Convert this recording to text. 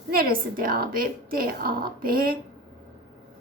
Neresi DAB? DAB.